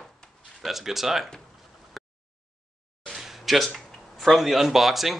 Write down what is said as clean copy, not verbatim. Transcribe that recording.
That's a good sign. Just from the unboxing,